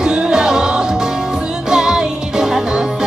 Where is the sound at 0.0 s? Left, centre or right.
Centre.